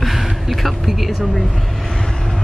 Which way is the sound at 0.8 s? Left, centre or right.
Centre.